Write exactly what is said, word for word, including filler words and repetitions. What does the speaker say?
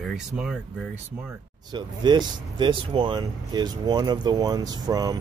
Very smart, very smart. So this, this one is one of the ones from